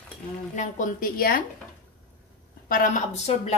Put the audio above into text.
Ng konti yan. Para ma-absorb lang.